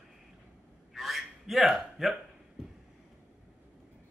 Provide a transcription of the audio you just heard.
Jory? Yeah, yep.